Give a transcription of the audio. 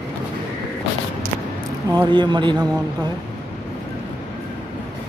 और ये मरीना मॉल का है।